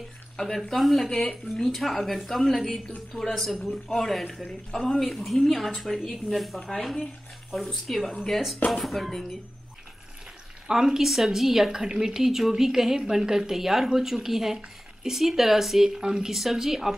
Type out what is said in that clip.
अगर कम लगे मीठा, अगर कम लगे तो थोड़ा सा गुड़ और ऐड करें। अब हम धीमी आंच पर 1 मिनट पकाएंगे और उसके बाद गैस ऑफ कर देंगे। आम की सब्जी या खटमीठी जो भी कहे बनकर तैयार हो चुकी है। इसी तरह से आम की सब्जी आप।